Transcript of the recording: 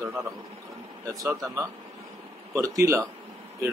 करणार आहोत, कारण त्याचा त्यांना परतीला.